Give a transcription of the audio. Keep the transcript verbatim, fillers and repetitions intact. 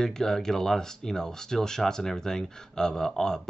Did uh, get a lot of you know still shots and everything of uh, uh,